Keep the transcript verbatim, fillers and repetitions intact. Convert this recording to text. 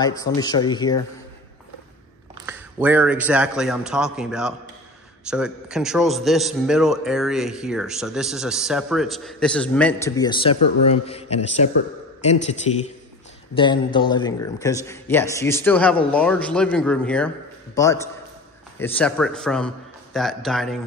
So let me show you here where exactly I'm talking about. So it controls this middle area here. So this is a separate, this is meant to be a separate room and a separate entity than the living room. 'Cause yes, you still have a large living room here, but it's separate from that dining.